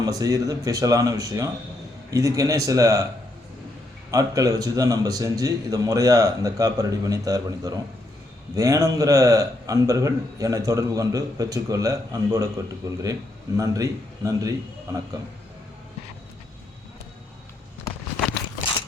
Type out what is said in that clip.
நம்ம செய்கிறது ஸ்பெஷலான விஷயம். இதுக்குன்னே சில ஆட்களை வச்சு தான் நம்ம செஞ்சு இதை முறையாக இந்த காப்பை ரெடி பண்ணி தயார் பண்ணி தரோம். வேணுங்கிற அன்பர்கள் என்னை தொடர்பு கொண்டு பெற்றுக்கொள்ள அன்போடு கேட்டுக்கொள்கிறேன். நன்றி, நன்றி, வணக்கம்.